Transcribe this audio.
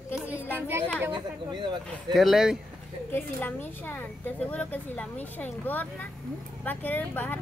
Que si la Misha, ¿Qué, Levi? Que si la Misha, te aseguro que si la Misha engorda, va a querer bajar.